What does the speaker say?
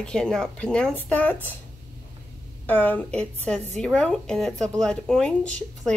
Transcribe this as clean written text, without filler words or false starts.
I cannot pronounce that. It says 0, and it's a blood orange.